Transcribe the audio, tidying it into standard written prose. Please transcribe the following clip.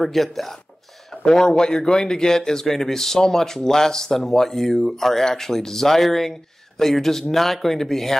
Forget that. Or what you're going to get is going to be so much less than what you are actually desiring that you're just not going to be